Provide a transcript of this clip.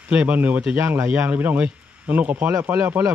เลยบ่าวเหนือว่าจะย่างหลายอย่างเลยพี่น้องเอ้ยน้องนกก็พอแล้วพอแล้วพอแล้ว